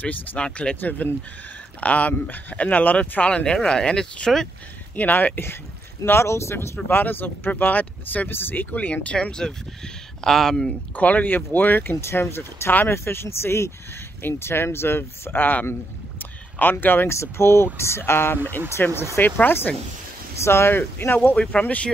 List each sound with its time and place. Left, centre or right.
0.0 s speech: left
0.4 s speech: left
4.9 s speech: left
6.2 s speech: left
6.9 s speech: left
8.3 s speech: left
8.7 s speech: left; by 10.7 s centre
11.0 s speech: left
12.2 s speech: left
16.2 s a sound: left
17.1 s speech: left
18.8 s speech: left
20.4 s speech: left
21.2 s speech: left